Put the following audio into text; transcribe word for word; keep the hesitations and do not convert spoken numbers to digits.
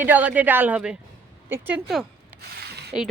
এই ডগাতে ডাল হবে, দেখছেন তো? এই।